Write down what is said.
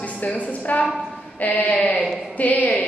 Substâncias para ter.